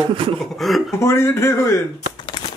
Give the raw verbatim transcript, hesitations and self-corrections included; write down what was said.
What are you doing?